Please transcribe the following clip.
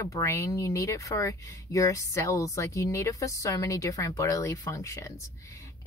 Brain, you need it for your cells, like you need it for so many different bodily functions.